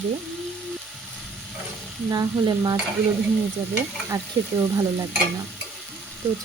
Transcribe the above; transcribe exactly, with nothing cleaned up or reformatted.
না হলে মাছগুলো ভেঙে যাবে আর খেতেও ভালো লাগবে না। তো।